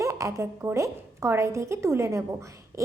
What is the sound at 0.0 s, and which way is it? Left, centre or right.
A woman's voice, right.